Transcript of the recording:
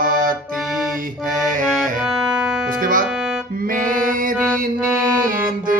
आती है। उसके बाद मेरी नींद।